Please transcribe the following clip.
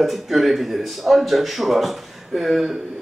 Pratik görebiliriz. Ancak şu var,